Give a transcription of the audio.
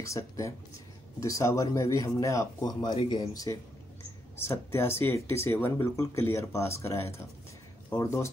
देख सकते हैं दिसावर में भी हमने आपको हमारी गेम से 87 87 बिल्कुल क्लियर पास कराया था। और दोस्तों।